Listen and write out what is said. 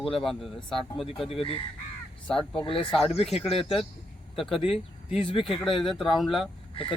पगोल्या बांधतात. 60मध्ये कधी कधी 60 पगोले 60 बी खेकडे येतात, तर कधी 30 बी खेकडे येतात राऊंडला, तर कधी.